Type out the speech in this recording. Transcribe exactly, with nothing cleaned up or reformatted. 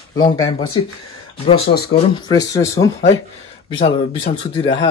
Long time पछि brush स्रस गरौँ, fresh fresh हौँ है। विशाल विशाल सुतिरह।